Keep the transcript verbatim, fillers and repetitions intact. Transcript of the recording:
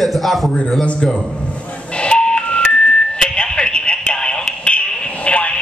The operator, let's go. The number you have dialed, two one.